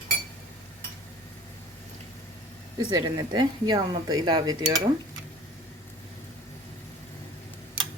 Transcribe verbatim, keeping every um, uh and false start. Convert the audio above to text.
Üzerine de yağımı da ilave ediyorum.